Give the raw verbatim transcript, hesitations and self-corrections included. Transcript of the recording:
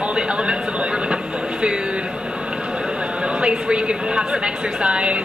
All the elements of what we're looking for: food, a place where you can have some exercise.